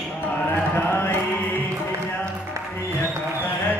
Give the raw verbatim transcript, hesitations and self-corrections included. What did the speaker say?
هيءَ خبر.